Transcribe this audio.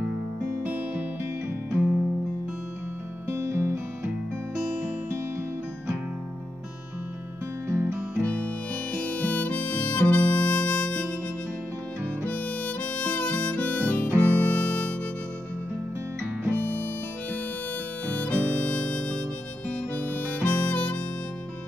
(no speech)